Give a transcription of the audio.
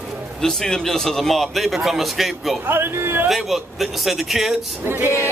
Just see them just as a mob. They become a scapegoat. Hallelujah. They will say the kids.